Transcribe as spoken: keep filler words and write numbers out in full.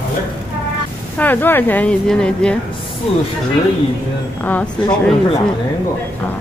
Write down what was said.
它是多少钱一斤？那鸡？四十一斤。啊，四十一斤。是两块钱一个。啊。